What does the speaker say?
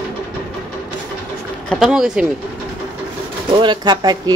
खत्म हो गई सिमी। वो रखा पैकेट।